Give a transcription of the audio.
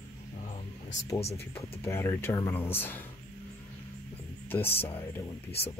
I suppose if you put the battery terminals on this side, it wouldn't be so